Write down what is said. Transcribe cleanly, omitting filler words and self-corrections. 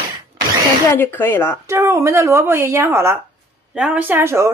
像这样就可以了。这会儿我们的萝卜也腌好了，然后下手。